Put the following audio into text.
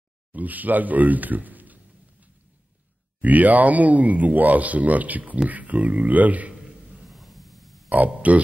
Islak öykü. Yağmurun duasına çıkmış köylüler, abdest.